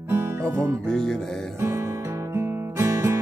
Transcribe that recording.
of a millionaire.